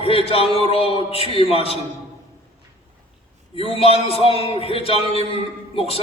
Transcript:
회장으로 취임하신 유만성 회장님.